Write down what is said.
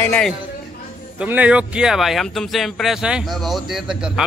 नहीं, तुमने योग किया भाई, हम तुमसे इम्प्रेस हैं। मैं बहुत देर तक करता।